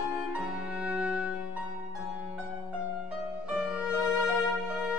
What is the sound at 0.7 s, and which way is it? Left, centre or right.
Music, centre.